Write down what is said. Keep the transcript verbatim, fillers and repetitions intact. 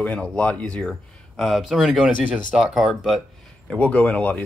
In a lot easier. Uh, it's not gonna go in as easy as a stock carb, but it will go in a lot easier.